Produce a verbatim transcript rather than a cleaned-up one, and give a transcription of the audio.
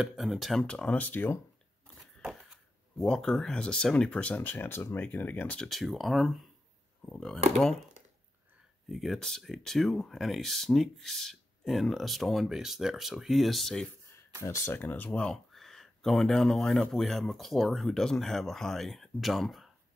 An attempt on a steal. Walker has a seventy percent chance of making it against a two arm. We'll go ahead and roll. He gets a two, and he sneaks in a stolen base there. So he is safe at second as well. Going down the lineup, we have McClure, who doesn't have a high jump.